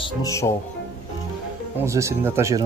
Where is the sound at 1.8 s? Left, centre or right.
Centre.